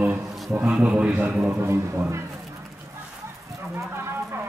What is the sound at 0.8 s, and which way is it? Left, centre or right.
Speech, centre.